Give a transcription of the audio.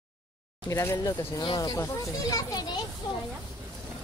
Grábenlo, que si no, no lo puedo hacer.